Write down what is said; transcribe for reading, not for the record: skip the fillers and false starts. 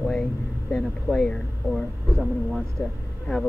Way than a player or someone who wants to have a